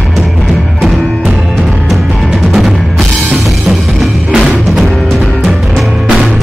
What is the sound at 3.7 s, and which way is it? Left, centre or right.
Music, right.